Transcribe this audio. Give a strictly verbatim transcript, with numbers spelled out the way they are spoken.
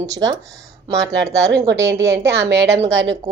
మంచిగా మాట్లాడతారు. ఇంకోటి ఏంటి అంటే ఆ మేడం గారిని.